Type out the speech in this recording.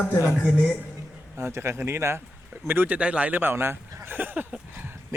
เจอกันคืนนี้ เจอกันคืนนี้นะ ไม่รู้จะได้ไลฟ์หรือเปล่านะ